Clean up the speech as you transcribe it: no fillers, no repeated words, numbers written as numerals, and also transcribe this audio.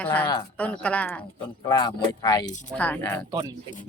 ค่ะ ต้นกล้า ต้นกล้ามวยไทย ค่ะ นะ ต้น